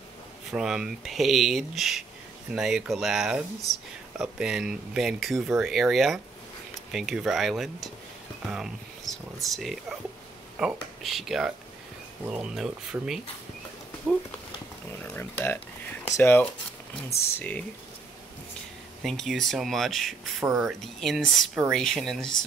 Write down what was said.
From Paige, Nauka Labs, up in Vancouver area, Vancouver Island. So let's see. Oh, she got a little note for me. Whoop. I want to rip that. So let's see. Thank you so much for the inspiration and